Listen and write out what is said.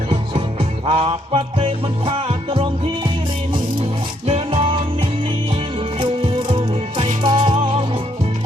หากว่าเตะมันพาตรงที่ริม เนื้อน้องนิ่มๆยุงรุมใจตอง